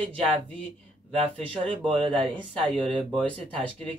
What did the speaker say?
جوی و فشار بالا در این سیاره باعث تشکیل.